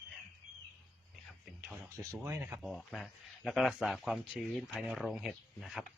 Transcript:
นี่ครับเป็นช่อดอกสวยๆนะครับออกนะแล้วก็รักษาความชื้นภายในโรงเห็ดนะครับ